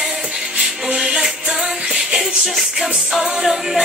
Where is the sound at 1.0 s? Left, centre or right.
Centre.